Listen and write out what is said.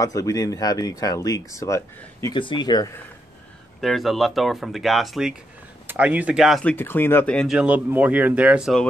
We didn't have any kind of leaks, but you can see here, there's a leftover from the gas leak. I used the gas leak to clean up the engine a little bit more here and there, so